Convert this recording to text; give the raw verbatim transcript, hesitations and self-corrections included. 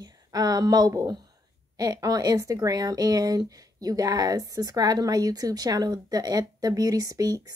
uh, Mobile at, on Instagram, and you guys subscribe to my YouTube channel, the at The Beauty Speaks.